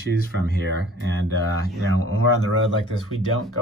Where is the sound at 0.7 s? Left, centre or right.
Right.